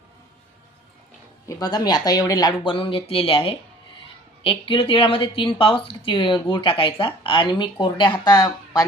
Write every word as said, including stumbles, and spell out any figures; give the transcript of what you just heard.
हे बघा, मी आता एवढे लाडू बनवून घेतलेले आहे. एक किलो तिळामध्ये तीन पावच तीळ गूळ टाकायचा आणि मी कोरड्या हाता पाणी.